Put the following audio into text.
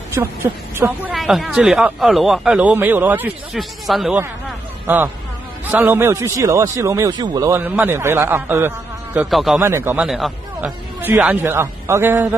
去吧，去去吧。啊，这里二楼啊，二楼没有的话去三楼啊，啊，三楼没有去四楼啊，四楼没有去五楼啊，慢点回来啊，搞慢点，搞慢点啊，注意安全啊。OK，拜。